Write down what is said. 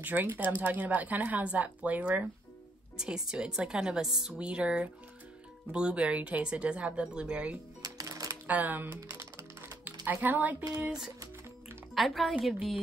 Drink that I'm talking about, it kind of has that flavor taste to it. It's like kind of a sweeter blueberry taste. It does have the blueberry. I kind of like these. I'd probably give these